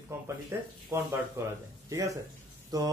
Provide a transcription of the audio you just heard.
কোম্পানিতে কনভার্ট করা যায়, ঠিক আছে? তো।